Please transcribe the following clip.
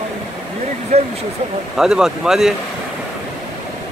Yeri güzelmiş o zaman. Hadi bakayım hadi.